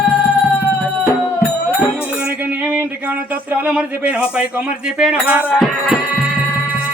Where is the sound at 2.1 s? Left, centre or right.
Right.